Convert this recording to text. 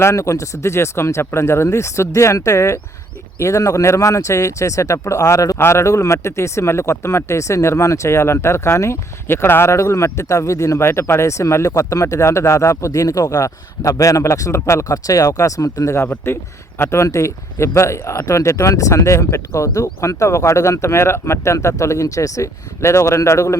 స్థలాన్ని కొంచెం శుద్ధి చేసుకోమని చెప్పడం జరిగింది. శుద్ధి అంటే ఏదన్నా ఒక నిర్మాణం చేసేటప్పుడు 6 అడుగులు మట్టి తీసి మళ్ళీ కొత్త మట్టి వేసి నిర్మాణం చేయాలంటారు. కానీ ఇక్కడ 6 అడుగులు మట్టి తవ్వి దీన్ని బయట పడేసి మళ్ళీ కొత్త మట్టి అంటే దాదాపు దీనికి ఒక 70-80 లక్షల రూపాయలు ఖర్చు అయ్యే అవకాశం ఉంటుంది. కాబట్టి అటువంటి ఎటువంటి సందేహం పెట్టుకోవద్దు. కొంత ఒక అడుగంత మేర మట్టి అంతా తొలగించేసి లేదా ఒక 2 అడుగుల.